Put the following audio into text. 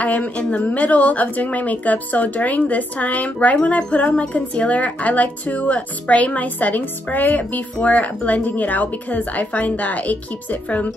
I am in the middle of doing my makeup, so during this time, right when I put on my concealer, I like to spray my setting spray before blending it out because I find that it keeps it from